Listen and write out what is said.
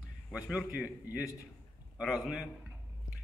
Восьмерки есть разные.